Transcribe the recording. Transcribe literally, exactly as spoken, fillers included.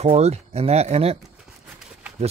Cord and that in it.